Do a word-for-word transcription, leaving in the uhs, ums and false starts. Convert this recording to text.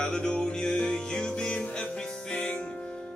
Caledonia, you've been everything.